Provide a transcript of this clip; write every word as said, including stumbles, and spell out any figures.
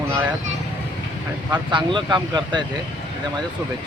उन्हाळ्यात आणि फार चांगलं काम करताय ते. त्याच्या माझ्या शुभेच्छा.